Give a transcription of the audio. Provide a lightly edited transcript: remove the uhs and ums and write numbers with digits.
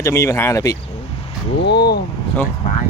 จะมีปัญหาอะไรพี่ โอ้ สบาย